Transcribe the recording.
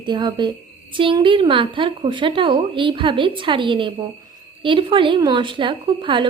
হবে। চিংড়ির মাথার খোসাটাও এইভাবে ছাড়িয়ে নেব। এর ফলে মশলা খুব ভালো।